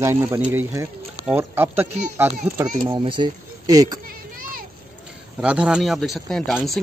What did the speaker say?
Design में बनी गई है और अब तक की अद्भुत प्रतिमाओं में से एक। राधा रानी आप देख सकते हैं डांसिंग।